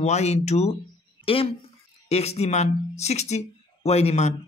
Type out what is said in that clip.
Y into M, एक्सनि मान 60, वाइनि मान।